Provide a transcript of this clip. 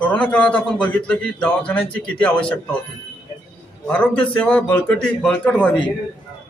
Corona काळात आपण बघितलं की दवाखान्यांची किती आवश्यकता होती. आरोग्य सेवा बळकट व्हावी.